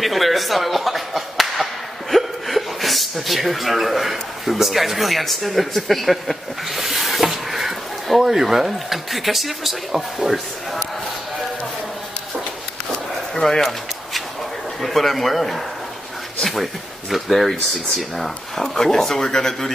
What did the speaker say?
Be hilarious. That's how I walk. This guy's really unsteady with his feet. How are you, man? I'm good. Can I see that for a second? Of course. Here I am. Look what I'm wearing. Wait, is it there? You can see it now. How cool. Okay, so we're gonna do the